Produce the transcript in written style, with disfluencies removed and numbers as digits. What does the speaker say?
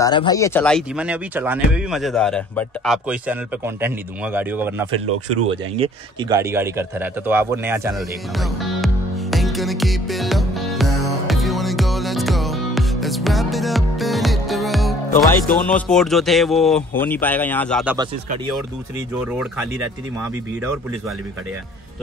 अरे भाई ये चलाई थी मैंने अभी, चलाने में भी मज़ेदार है, बट आपको इस चैनल पे कंटेंट नहीं दूंगा गाड़ियों का, वरना फिर लोग शुरू हो जाएंगे कि गाड़ी गाड़ी करता रहता, तो आप वो नया चैनल देखना भाई। Ain't gonna keep it low now. If you wanna go, let's go. Let's wrap it up and hit the road. तो भाई दोनों स्पॉट जो थे वो हो नहीं पाएगा, यहाँ ज़्यादा बसेस खड़ी है और दूसरी जो रोड खाली रहती थी वहाँ भी भीड़ है और पुलिस वाले भी खड़े हैं। तो।